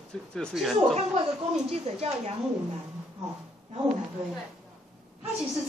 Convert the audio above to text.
这个是其实我看过一个公民记者叫杨武男，哦，杨武男对，他其实。